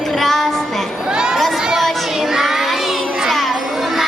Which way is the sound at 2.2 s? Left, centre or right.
Centre.